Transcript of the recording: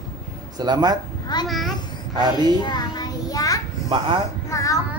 Selamat Hari Maaf. Maaf.